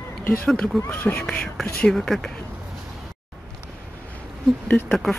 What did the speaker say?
Здесь вот другой кусочек еще красивый как. Здесь такой.